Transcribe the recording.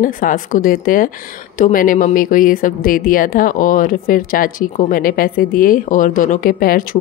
सास को देते हैं। तो मैंने मम्मी को ये सब दे दिया था और फिर चाची को मैंने पैसे दिए और दोनों के पैर छू।